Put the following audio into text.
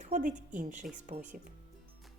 Підходить інший спосіб.